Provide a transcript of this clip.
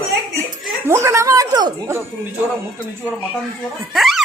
মুখটা নামাও একটু। মুখটা তুমি নিচু করো, মুখটা নিচু করো, মাথা নিচু করো।